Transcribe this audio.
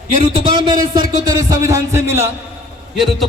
ये रुतबा मेरे सर को तेरे संविधान से मिला, ये रुतबा।